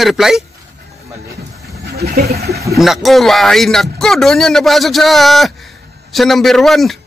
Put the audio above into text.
Reply? Mali. Nako, ay nako, doon yun napasok sa number 1.